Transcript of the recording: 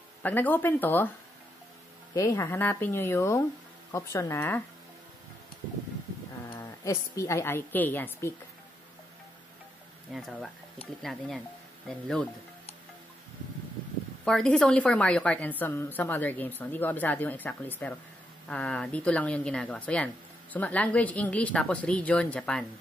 Pag nag-open to, okay, hahanapin nyo yung option na SPIIK. Yan, speak. Yan, sa baba. I-click natin yan. Then, load. This is only for Mario Kart and some other games. No? Hindi ko kabisado yung exact list, pero dito lang yun ginagawa. So, yan. So, language, English, tapos region, Japan.